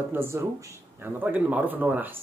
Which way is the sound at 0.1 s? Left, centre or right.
Right.